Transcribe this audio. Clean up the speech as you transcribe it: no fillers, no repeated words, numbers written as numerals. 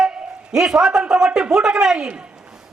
ఈ స్వాతంత్రం వట్టి బూటకమే అయ్యింది.